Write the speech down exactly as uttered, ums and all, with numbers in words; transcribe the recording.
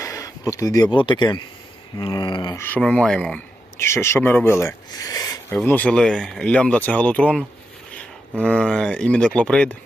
Протидіапротики. Е, Що ми маємо? Що- Що ми робили? Вносили лямбда цигалотрон, е, імідаклоприд.